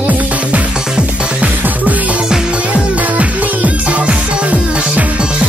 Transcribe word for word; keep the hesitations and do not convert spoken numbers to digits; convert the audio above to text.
Reason will not lead to solution.